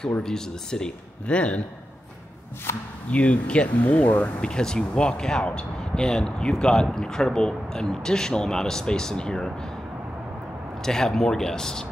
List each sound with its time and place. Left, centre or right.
0.2 s speech: centre
3.1 s speech: left
4.4 s speech: centre
10.9 s speech: centre